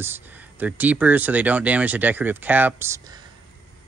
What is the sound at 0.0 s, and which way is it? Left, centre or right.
Speech, centre.